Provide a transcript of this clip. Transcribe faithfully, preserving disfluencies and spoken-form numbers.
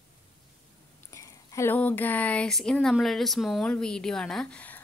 Hello guys, ഇന്ന് നമ്മളൊരു small video ആണ്.